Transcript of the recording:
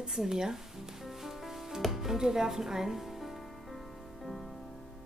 Sitzen wir und wir werfen ein.